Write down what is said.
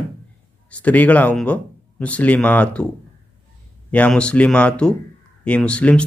സ്ത്രീകളാവുമ്പോൾ മുസ്ലിമാത്തു, യാ മുസ്ലിമാത്തു, ഈ മുസ്ലിം.